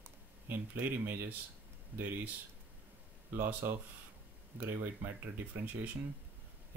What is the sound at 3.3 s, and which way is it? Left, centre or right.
Speech, right.